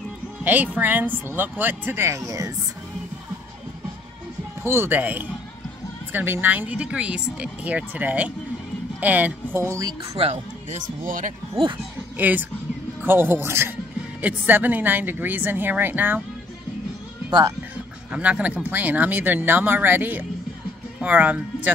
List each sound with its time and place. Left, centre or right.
0.4 s speech: right
4.6 s speech: right
9.6 s speech: right
12.2 s speech: right
18.1 s speech: centre